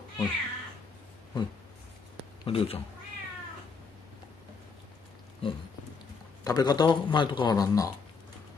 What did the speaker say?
はい。はい。りょうちゃん。うん。食べ方は前と変わらんな。